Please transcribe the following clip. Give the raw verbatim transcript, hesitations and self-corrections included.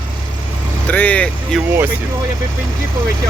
три і вісім. Під нього я би пеньки повитягав.